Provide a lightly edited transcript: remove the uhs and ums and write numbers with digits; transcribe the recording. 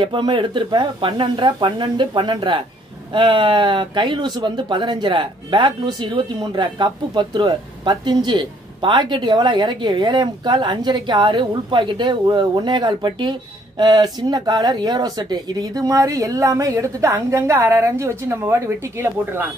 எப்பவுமே எடுத்திருப்பேன். 12.5 12 12.5. கை லூசு வந்து 15.5, back loose 23.5, cup 10 ரூபா 10 இன்ச்சு, பாக்கெட் எவ்வளோ இறக்கி 7.75, 5.5க்கு 6, உள் பாக்கெட்டு 1.25 பட்டி, சின்ன collar, aero set. இது மாதிரி எல்லாமே எடுத்துட்டு அங்கங்க அரை அரைஞ்சு வச்சு நம்ம வாட்டி வெட்டி கீழே போட்டுடலாம்.